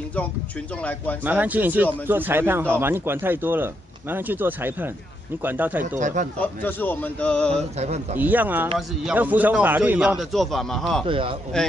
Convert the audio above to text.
群众来观赛。麻烦请你去做裁判好吗？你管太多了，麻烦去做裁判，你管到太多了。裁判长，这是我们的裁判长一样啊，是一样，要服从法律嘛。一样的做法嘛，哈。对啊。哎。